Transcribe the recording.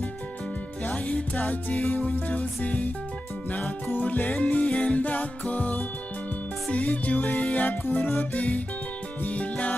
Yahitaji ujuzi na kule niendako sijui ya kurudi ila.